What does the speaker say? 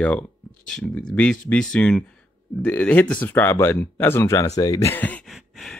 Be soon. Hit the subscribe button. That's what I'm trying to say.